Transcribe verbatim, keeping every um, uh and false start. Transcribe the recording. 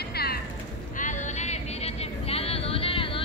A dólar el vidrio templado, a dólar, a dólar.